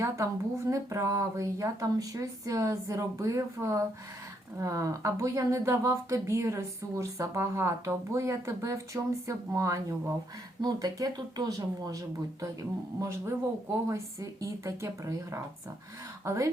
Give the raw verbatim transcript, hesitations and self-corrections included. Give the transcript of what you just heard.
Я там був неправий, я там щось е, зробив, е, е, або я не давав тобі ресурса багато, або я тебе в чомусь обманював. Ну, таке тут теж може бути, то, можливо, у когось і таке проігратися. Але